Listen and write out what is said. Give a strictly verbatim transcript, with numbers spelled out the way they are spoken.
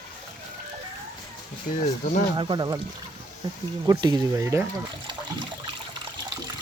আর কটা লাগবে? কোটি কেজি ভাই এটা?